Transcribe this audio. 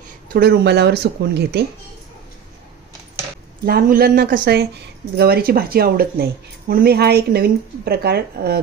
थोडं रुमालावर सुकवून घेते. लहान मुलांना कसं आहे, गवारीची भाजी आवडत नाही, म्हणून मी हा एक नवीन प्रकार.